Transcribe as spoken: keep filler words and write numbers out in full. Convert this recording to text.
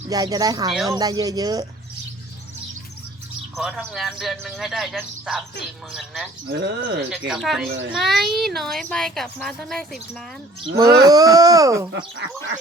ยายจะได้หาเงินได้เยอะ ขอทำงานเดือนหนึ่งให้ได้สักสามสี่หมื่นนะ เออ เก่งจังเลย ไม่น้อยไปกลับมาต้องได้สิบล้าน ๆมือ